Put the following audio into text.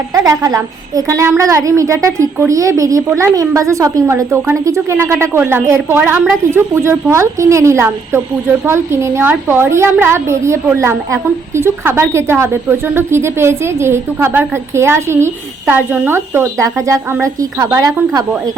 দেখালাম। এখানে আমরা গাড়ির মিটারটা ঠিক করিয়ে বেরিয়ে পড়লাম এমবাজার শপিং মলে। তো ওখানে কিছু কেনাকাটা করলাম। এরপর আমরা কিছু পুজোর ফল কিনে নিলাম। তো পুজোর ফল কিনে নেওয়ার পরই আমরা বেরিয়ে পড়লাম। এখন কিছু খাবার খেতে হবে, প্রচণ্ড খিদে পেয়েছে, যেহেতু খাবার খেয়ে আসিনি তার জন্য। তো দেখা যাক আমরা কি খাবার এখন খাবো।